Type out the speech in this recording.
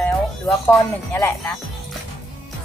หรือว่าป.1เนี่ยแหละนะ